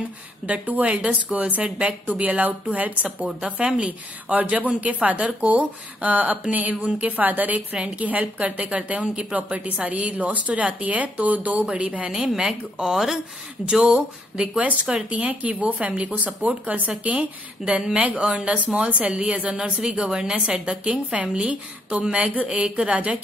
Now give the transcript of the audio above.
The two eldest girls had begged to be allowed to help support the family. और जब उनके father को अपने उनके फादर एक फ्रेंड की हेल्प करते करते उनकी प्रॉपर्टी सारी लॉस्ट हो जाती है, तो दो बड़ी बहनें मैग और जो रिक्वेस्ट करती हैं कि वो फैमिली को सपोर्ट कर सकें। Then Meg earned a small salary as a nursery governess at the King family. तो मैग एक राजा।